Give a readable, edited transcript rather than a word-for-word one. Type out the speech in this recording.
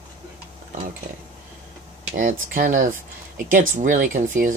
Okay. It's kind of, it gets really confusing.